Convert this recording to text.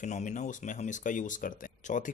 Phenomena, उसमें हम इसका यूज़ करते हैं। चौथी।